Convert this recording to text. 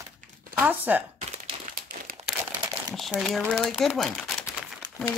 Also, I'll show you a really good one. We